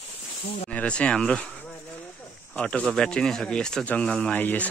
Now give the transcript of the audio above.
यहाँनिर चाहिँ हाम्रो अटोको ब्याट्री नै सक्यो, यस्तो जङ्गलमा आइएछ।